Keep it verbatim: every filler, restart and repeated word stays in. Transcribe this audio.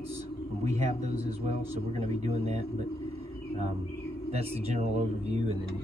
And we have those as well, so we're gonna be doing that. But um, that's the general overview, and then.